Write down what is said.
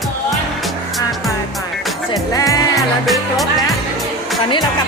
ไปไปไปเสร็จแล้วเราดูครบแล้ว ตอนนี้เรากลับ